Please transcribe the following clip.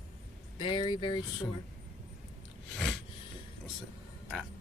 Very, very sore.